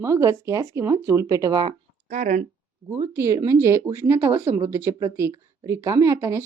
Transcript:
मगच गॅस किंवा चूल पेटवा, कारण गूळ तीळ म्हणजे उष्णता व समृद्धीचे प्रतीक. रिकाम्या हाताने.